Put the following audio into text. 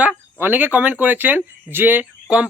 অনেকে কমেন্ট করেছেন যে কম।